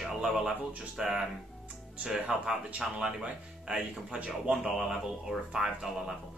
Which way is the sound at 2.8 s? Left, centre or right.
Centre.